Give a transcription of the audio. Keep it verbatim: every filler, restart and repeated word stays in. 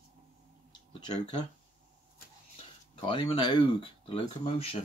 The Joker. Kylie Minogue, The Locomotion.